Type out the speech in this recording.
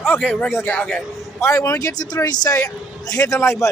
Okay, regular count. Okay. All right, when we get to 3, say hit the like button.